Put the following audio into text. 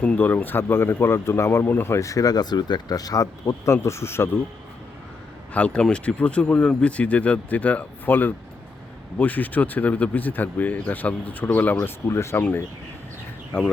সুন্দর এবং ছাদ বাগানে করার জন্য আমার মনে হয় সেরা গাছের ভিতরে একটা। স্বাদ অত্যন্ত সুস্বাদু, হালকা মিষ্টি, প্রচুর পরিমাণ বিচি, যেটা যেটা ফলের বৈশিষ্ট্য হচ্ছে এটার ভিতরে বিচি থাকবে। এটা সাধারণত ছোটোবেলায় আমরা স্কুলের সামনে আমরা।